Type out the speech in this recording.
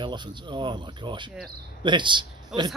Elephants. Oh my gosh. Yeah. That's. It was.